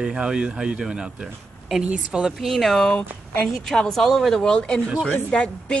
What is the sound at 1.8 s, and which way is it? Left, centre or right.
Speech, right.